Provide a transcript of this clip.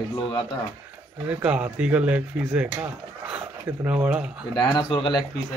लोग आता। अरे का हाथी का लेग पीस है का इतना बड़ा? ये डायनासोर का लेग पीस है।